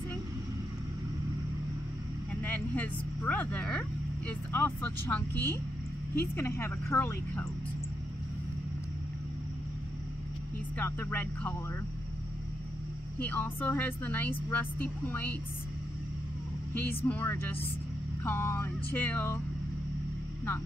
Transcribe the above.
And then his brother is also chunky. He's going to have a curly coat. He's got the red collar. He also has the nice rusty points. He's more just calm and chill, not